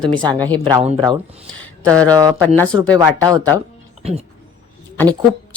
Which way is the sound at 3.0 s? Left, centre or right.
Centre.